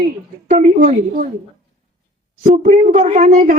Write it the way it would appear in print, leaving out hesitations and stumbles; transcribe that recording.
कमी होईल. सुप्रीम कोर्टाने.